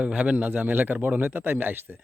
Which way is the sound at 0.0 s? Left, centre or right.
Right.